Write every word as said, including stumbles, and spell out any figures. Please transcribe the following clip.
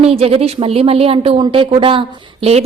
జగదీష్ మళ్ళీ మళ్ళీ అంటూ ఉంటే కూడా లేదు.